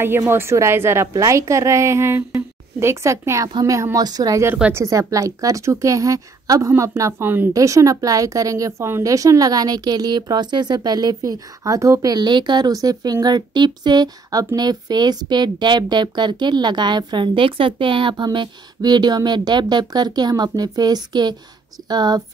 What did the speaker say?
ये moisturiser apply कर रहे हैं। देख सकते हैं आप, हम मॉइस्चराइज़र को अच्छे से अप्लाई कर चुके हैं। अब हम अपना फाउंडेशन अप्लाई करेंगे। फाउंडेशन लगाने के लिए प्रोसेस है, पहले फिर हाथों पे लेकर उसे फिंगर टिप से अपने फेस पे डैब डैब करके लगाएं। फ्रेंड देख सकते हैं आप, हमें वीडियो में डैब डैब करके हम अपने फेस के।